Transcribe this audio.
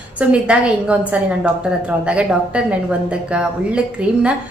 ಸುಮ್ಮನೆ ಇದ್ದಾಗ ಹಿಂಗೊಂದ್ಸರಿ ನಾನು ಡಾಕ್ಟರ್ ಹತ್ರ ಹೋದಾಗ ಡಾಕ್ಟರ್ ನನಗೊಂದಕ್ಕೆ ಒಳ್ಳೆ ಕ್ರೀಮ್ನ.